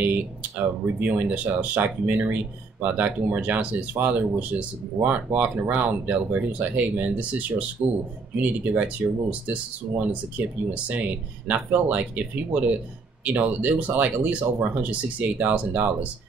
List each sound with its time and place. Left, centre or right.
0.0 s speech: right